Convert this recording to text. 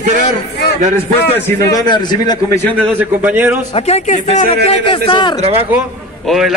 Esperar la respuesta si nos van a recibir la comisión de 12 compañeros. Aquí hay que estar, aquí hay que estar. Trabajo o el